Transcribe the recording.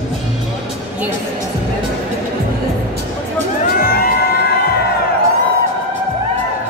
Yes, as a matter of fact, it is.